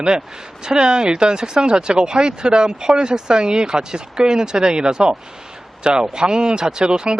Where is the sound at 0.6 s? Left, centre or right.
Right.